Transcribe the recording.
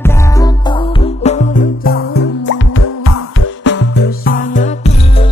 Aku untukmu, aku sangat.